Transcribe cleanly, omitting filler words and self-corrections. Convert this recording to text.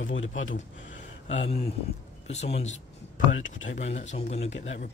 Avoid a puddle. But someone's put electrical tape around that, so I'm going to get that.